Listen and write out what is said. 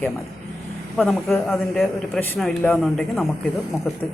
മതി. അപ്പോൾ നമുക്ക് അതിന്റെ ഒരു പ്രശ്നമില്ല എന്നുണ്ടെങ്കിൽ നമുക്കിത് മുഖത്ത്.